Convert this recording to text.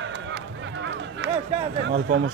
Alpomish.